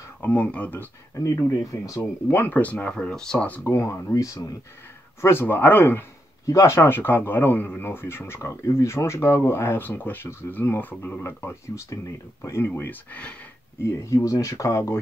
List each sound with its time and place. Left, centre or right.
0.2 s speech: centre
1.2 s speech: left
2.0 s speech: left
3.6 s speech: left
5.2 s speech: left
6.4 s speech: left
11.2 s speech: left
13.1 s speech: centre
13.8 s speech: left